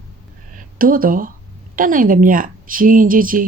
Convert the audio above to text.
သို့သော်တတ်နိုင်သမျှယဉ်ယဉ်ကျေးကျေး။